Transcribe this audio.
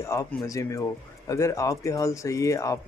आप मज़े में हो। अगर आपके हाल सही है, आप।